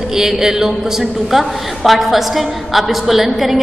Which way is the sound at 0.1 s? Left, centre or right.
Centre.